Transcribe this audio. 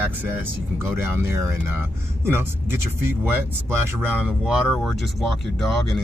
Access. You can go down there and, you know, get your feet wet, splash around in the water, or just walk your dog and